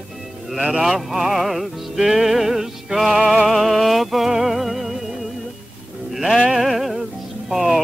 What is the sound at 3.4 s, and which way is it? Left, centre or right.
Music, centre.